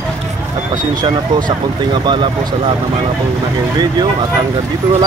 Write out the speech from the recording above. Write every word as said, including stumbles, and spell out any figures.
At pasensya na po sa konting abala po sa lahat ng mga napanood natin video. At hanggang dito na lang.